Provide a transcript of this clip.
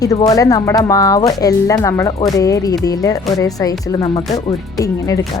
ഇതുപോലെ നമ്മുടെ മാവ് എല്ലാം നമ്മൾ ഒരേ രീതിയിൽ ഒരേ സൈസിൽ നമുക്ക് ഉരുട്ടി ഇങ്ങനെ എടുക്കാം.